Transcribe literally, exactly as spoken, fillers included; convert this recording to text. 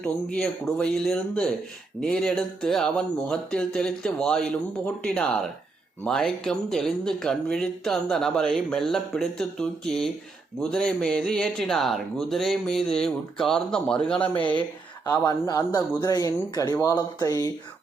தொங்கிய குடுவையிலிருந்து நீர் எடுத்து அவன் முகத்தில் தெளித்து வாயிலும் புகட்டினார். மயக்கம் தெளிந்து கண் விழித்த அந்த நபரை மெல்ல பிடித்து தூக்கி குதிரை மீது ஏற்றினார். குதிரை மீது உட்கார்ந்த மறுகணமே அவன் அந்த குதிரையின் கடிவாளத்தை